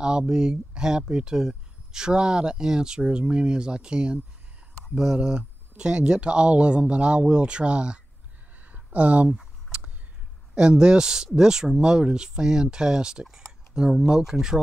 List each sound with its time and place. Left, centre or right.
0.0 s speech: centre
8.5 s a sound: right
10.5 s speech: centre